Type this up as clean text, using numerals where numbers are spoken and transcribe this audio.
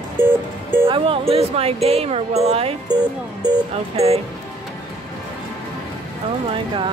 I won't lose my game, or will I? No. Okay. Oh my God.